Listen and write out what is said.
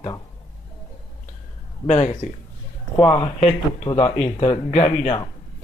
Bene ragazzi, qua è tutto da Inter Gravina.